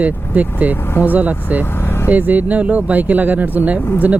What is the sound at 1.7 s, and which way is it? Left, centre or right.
Vehicle, left.